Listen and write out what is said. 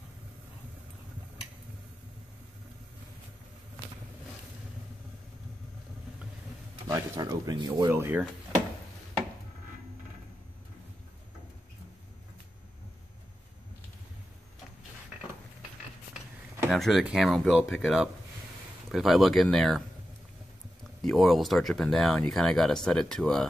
I can start opening the oil here. And I'm sure the camera won't be able to pick it up, but if I look in there, the oil will start dripping down. You kind of got to set it to a